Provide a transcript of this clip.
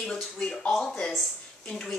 Able to wear all this and doing.